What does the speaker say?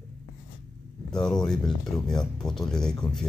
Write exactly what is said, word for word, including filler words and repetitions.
ضروري بال premier poteau اللي غيكون فيه.